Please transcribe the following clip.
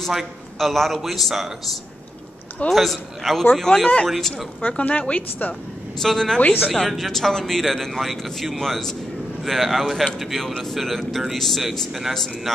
Like a lot of waist size. Because I would be only a 42. Work on that weight stuff. So then that means that you're telling me that in like a few months that I would have to be able to fit a 36, and that's not.